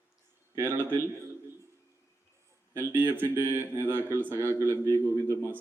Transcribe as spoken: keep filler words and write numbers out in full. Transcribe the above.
കേരളത്തിൽ L D എഫിന്റെ നേതാക്കൾ സഖാക്കൾ M V Govindan.